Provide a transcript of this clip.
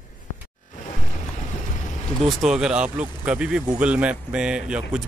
तो दोस्तों अगर आप लोग कभी भी गूगल मैप में या कुछ